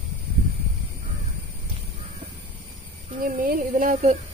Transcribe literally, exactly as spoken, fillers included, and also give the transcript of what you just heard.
ഇനി മീൻ ഇതിനകത്ത്.